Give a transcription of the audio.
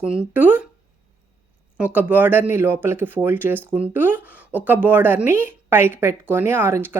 ఒక బార్డర్ని లోపలికి ఫోల్డ్ చేసుకుంటూ ఒక బార్డర్ని పైకి పెట్టుకొని ఆరెంజ్.